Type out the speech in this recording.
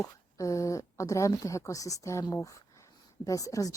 Odrębnych ekosystemów, bez rozdzielenia.